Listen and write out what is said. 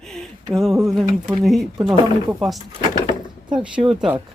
Головне мені по ногам не попасти. Так що отак.